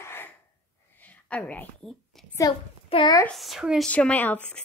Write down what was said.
Alrighty. So first, we're going to show my elves.